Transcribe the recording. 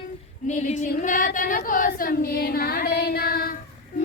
నిలిచిందా తన కోసం ఏనాడైనా?